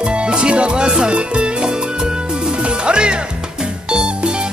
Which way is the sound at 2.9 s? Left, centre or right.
Right.